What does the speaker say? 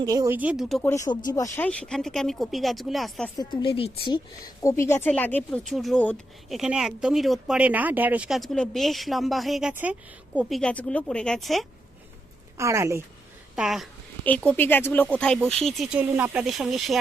ওই যে দুটো করে সবজি বসাই, সেখান থেকে আমি কপি গাছগুলো আস্তে আস্তে তুলে দিচ্ছি। কপি গাছে লাগে প্রচুর রোদ, এখানে একদমই রোদ পড়ে না। ঢেঁড়স গাছগুলো বেশ লম্বা হয়ে গেছে, কপি গাছগুলো পড়ে গেছে আড়ালে। তা এই কপি গাছগুলো কোথায় বসিয়েছি চলুন আপনাদের সঙ্গে শেয়ার।